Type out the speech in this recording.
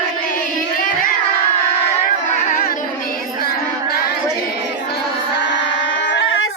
निराधार तुम्ही संतांचे संसार.